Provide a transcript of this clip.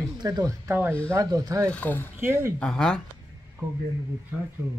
Usted nos estaba ayudando, ¿sabe con quién? Ajá. Con el muchacho.